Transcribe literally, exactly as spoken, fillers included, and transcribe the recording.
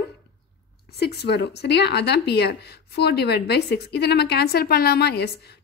Six வரும், சரியா? அதான் P R, four divide by six. இதை நம்ம கேன்சல் பண்ணலாமா? எஸ்.